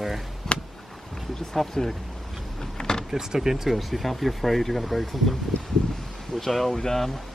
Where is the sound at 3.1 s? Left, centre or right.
Centre.